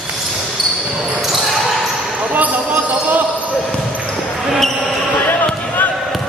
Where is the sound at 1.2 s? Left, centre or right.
Centre.